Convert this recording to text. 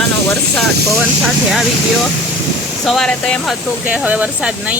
વરસાદ પવન સાથે આવી ગયો. સવારે તો એમ હતું કે હવે વરસાદ નહીં.